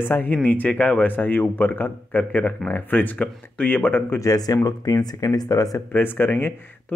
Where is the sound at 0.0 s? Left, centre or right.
Left.